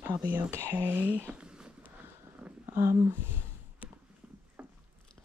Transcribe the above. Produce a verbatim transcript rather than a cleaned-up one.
Probably okay. Um,